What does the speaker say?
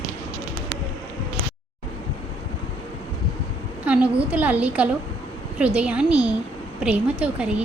అనుభూతుల అల్లికలో హృదయాన్ని ప్రేమతో కరిగి.